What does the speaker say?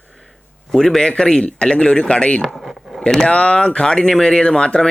ഒരു ബേക്കറിയിൽ അല്ലെങ്കിൽ ഒരു കടയിൽ എല്ലാം കാഠിന്യമേറിയത് മാത്രമേ.